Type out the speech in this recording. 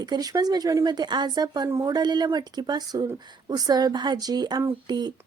करिश्माज मेजवानीमध्ये आज आपण मोड आलेल्या मटकीपासून उसळ, भाजी, आमटी.